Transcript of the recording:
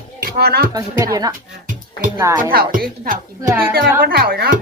พอเนาะ ก็สิเผ็ดอยู่เนาะ กินหลาย คนเฒ่าดิ คนเฒ่ากิน นี่แต่ว่าคนเฒ่าเนาะ